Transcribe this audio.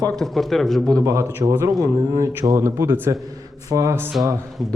Факту в квартирах вже буде багато чого зроблено, нічого не буде, це фасаду.